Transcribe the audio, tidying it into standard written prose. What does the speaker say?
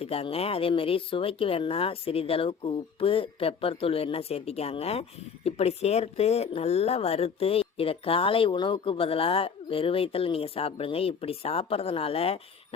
இருக்காங்க. அதேமாரி சுவைக்கு வேணால் சிறிதளவுக்கு உப்பு, பெப்பர் தூள் வேணால் சேர்த்திக்காங்க. இப்படி சேர்த்து நல்லா வறுத்து இதை காலை உணவுக்கு பதிலாக வெறும் வயிற்றுல நீங்கள் சாப்பிடுங்க. இப்படி சாப்பிட்றதுனால.